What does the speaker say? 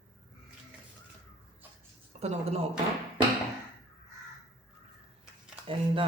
അപ്പോൾ നമുക്ക് നോക്കാം എന്താ.